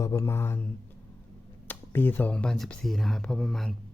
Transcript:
ประมาณ ปี 2014 นะครับก็ประมาณ